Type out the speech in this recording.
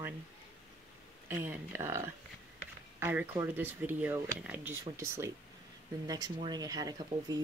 And I recorded this video and I just went to sleep. The next morning it had a couple views.